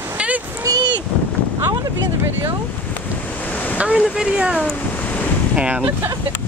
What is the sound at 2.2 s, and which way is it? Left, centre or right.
Speech, right.